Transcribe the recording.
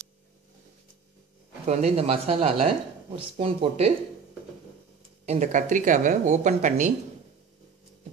இப்போ வந்து இந்த மசாலாவில் ஒரு ஸ்பூன் போட்டு இந்த கத்திரிக்காவை ஓப்பன் பண்ணி.